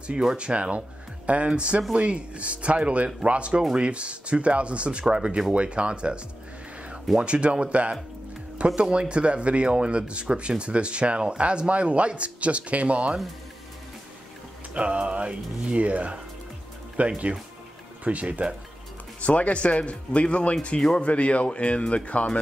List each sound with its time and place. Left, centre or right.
0.4 s speech: right
14.7 s speech: right
19.2 s speech: left